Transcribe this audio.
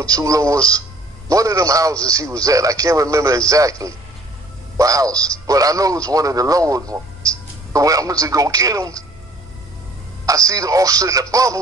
Two lowest. One of them houses he was at, I can't remember exactly what house, but I know it was one of the lower ones. So when I went to go get him, I see the officer in the bubble.